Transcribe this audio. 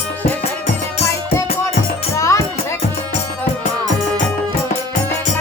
শেষের দিনে পাইতে পরিত্রাণ সে কি মুসলমান?